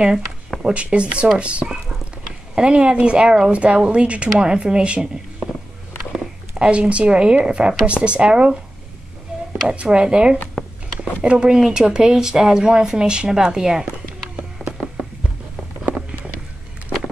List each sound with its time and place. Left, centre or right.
0.6 s a woman's voice: right
6.1 s zipper: centre
7.4 s a woman's voice: right
9.7 s a woman's voice: centre